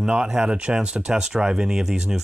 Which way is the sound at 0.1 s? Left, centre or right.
Right.